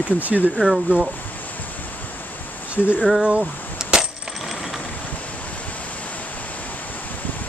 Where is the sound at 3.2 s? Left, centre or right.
Centre.